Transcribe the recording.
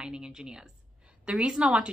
Mining engineers. The reason I want to